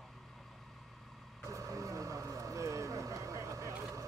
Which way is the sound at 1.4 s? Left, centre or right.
Right.